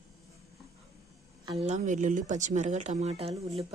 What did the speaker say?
అల్లం, వెల్లుల్లి, పచ్చిమిరపకాయలు, టమాటాలు, ఉల్లిపాయ.